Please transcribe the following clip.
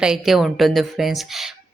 అయితే ఉంటుంది ఫ్రెండ్స్.